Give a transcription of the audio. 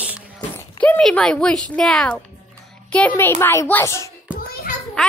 Give me my wish now. Give me my wish.